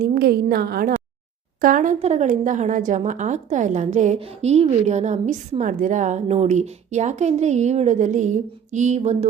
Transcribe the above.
ನಿಮಗೆ ಇನ್ನು ಹಣ ಕಾರಣಾಂತರಗಳಿಂದ ಹಣ ಜಮಾ ಆಗ್ತಾ ಇಲ್ಲ ಅಂದರೆ ಈ ವಿಡಿಯೋನ ಮಿಸ್ ಮಾಡ್ದಿರಾ ನೋಡಿ. ಯಾಕೆಂದರೆ ಈ ವಿಡಿಯೋದಲ್ಲಿ ಈ ಒಂದು.